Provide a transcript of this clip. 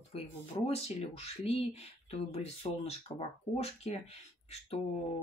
Вы его бросили, ушли, что вы были солнышко в окошке, что